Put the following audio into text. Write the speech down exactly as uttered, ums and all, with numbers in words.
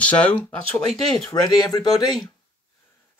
So that's what they did. Ready, everybody?